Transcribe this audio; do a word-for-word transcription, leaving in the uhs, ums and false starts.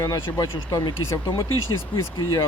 Я наче бачу, що там якісь автоматичні списки є.